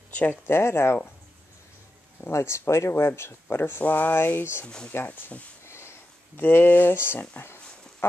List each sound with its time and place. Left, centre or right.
0.3 s speech: left
2.3 s speech: left
2.9 s speech: left
3.4 s speech: left
3.8 s speech: left
4.1 s speech: left
4.6 s speech: centre
5.0 s speech: left
5.7 s sniff: left
6.3 s speech: left